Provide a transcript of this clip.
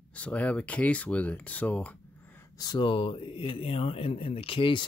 So I have a case with it. So it, you know, and the case